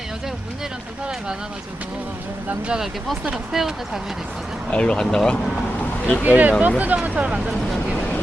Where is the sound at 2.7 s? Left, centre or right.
Centre.